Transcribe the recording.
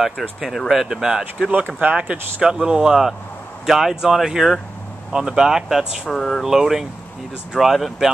Back there's painted red to match. Good looking package. It's got little guides on it here on the back. That's for loading. You just drive it and bounce.